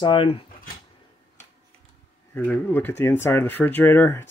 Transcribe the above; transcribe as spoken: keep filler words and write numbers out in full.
Side. Here's a look at the inside of the refrigerator.